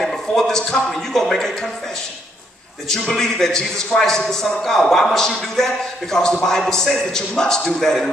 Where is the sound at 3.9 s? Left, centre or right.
Left.